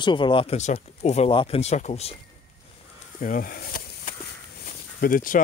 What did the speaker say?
Overlapping circles, you know. But the